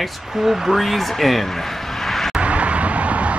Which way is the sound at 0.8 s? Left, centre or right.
Centre.